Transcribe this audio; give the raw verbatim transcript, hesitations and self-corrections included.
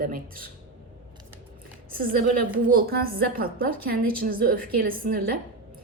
Demektir. Siz de böyle bu volkan size patlar. Kendi içinizde öfkeyle, sinirle.